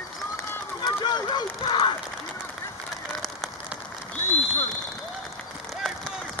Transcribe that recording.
Jezus! Hey boys!